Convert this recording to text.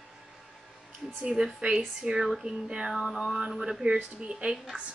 You can see the face here looking down on what appears to be eggs.